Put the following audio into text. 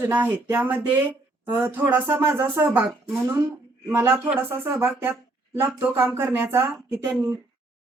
योजना आहेत त्यामध्ये थोडासा माझा सहभाग म्हणून मला थोडासा सहभाग त्यात लागतो काम करण्याचा की त्यांनी.